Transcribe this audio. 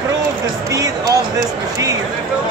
Prove the speed of this machine.